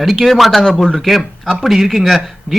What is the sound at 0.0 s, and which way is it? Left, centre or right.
Speech, centre.